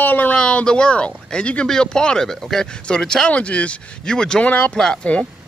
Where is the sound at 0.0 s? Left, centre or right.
Left.